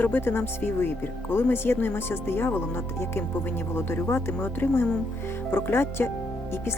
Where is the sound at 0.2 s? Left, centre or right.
Left.